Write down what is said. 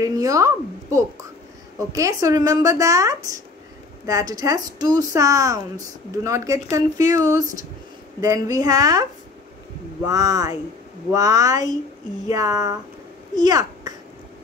In your book. Okay, so remember that it has two sounds. Do not get confused. Then we have Y. Y, ya, yak.